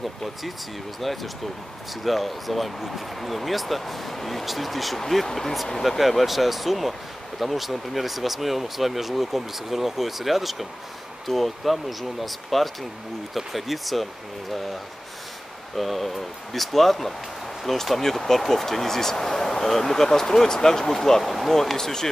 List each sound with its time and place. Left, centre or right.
1.0 s speech: centre
4.9 s speech: centre
5.9 s speech: centre
15.7 s speech: centre
21.2 s speech: centre
21.5 s speech: centre